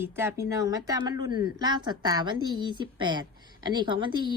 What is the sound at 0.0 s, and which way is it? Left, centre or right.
Speech, centre.